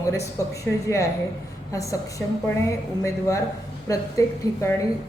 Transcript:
काँग्रेस पक्ष जे आहे हा सक्षमपणे उमेदवार प्रत्येक ठिकाणी.